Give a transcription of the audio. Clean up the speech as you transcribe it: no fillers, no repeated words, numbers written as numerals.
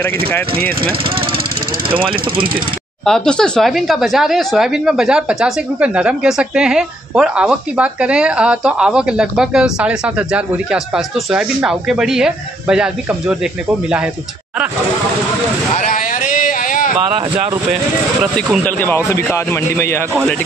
की शिकायत नहीं है इसमें। 4429। दोस्तों सोयाबीन का बाजार है, सोयाबीन में बाजार 50 एक रुपये नरम कह सकते हैं। और आवक की बात करें तो आवक लगभग 7,500 बोरी के आसपास। तो सोयाबीन में आवकें बढ़ी है, बाजार भी कमज़ोर देखने को मिला है कुछ। 12,000 रुपये प्रति क्विंटल के भाव से बिका आज मंडी में यह क्वालिटी।